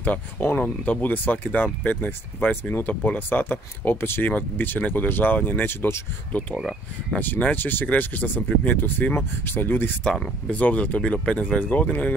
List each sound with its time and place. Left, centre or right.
0.0 s speech: left
6.5 s speech: centre
7.2 s speech: left
10.1 s speech: centre